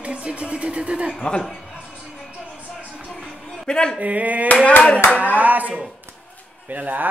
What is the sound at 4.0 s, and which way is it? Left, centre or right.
Speech, right.